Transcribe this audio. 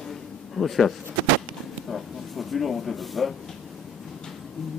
Ну, сейчас. Так, ну что, берем вот этот, да?